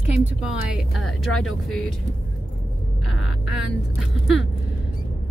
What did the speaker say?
Came to buy dry dog food and